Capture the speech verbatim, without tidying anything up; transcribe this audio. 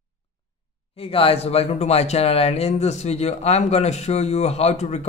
Hey guys, welcome to my channel, and in this video I'm gonna show you how to record.